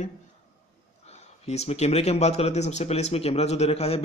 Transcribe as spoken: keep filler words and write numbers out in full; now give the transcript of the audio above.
फिर इसमें कैमरे की हम बात कर लेते हैं। सबसे पहले इसमें कैमरा जो दे रखा है।